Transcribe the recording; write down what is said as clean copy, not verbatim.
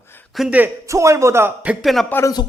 근데 총알보다 100배나 빠른 속도.